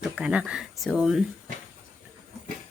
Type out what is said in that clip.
ತುಕ್ಕನ. So.